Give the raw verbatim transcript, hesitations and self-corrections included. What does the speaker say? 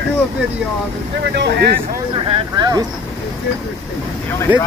Do a video of it. There were no hand hoes or hand rails. It's interesting. The only This.